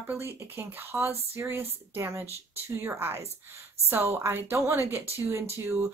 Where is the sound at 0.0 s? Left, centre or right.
Right.